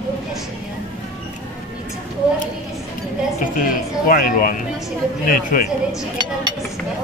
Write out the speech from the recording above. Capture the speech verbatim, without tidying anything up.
就是外软内脆。